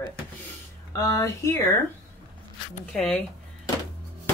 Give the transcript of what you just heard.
Here, okay.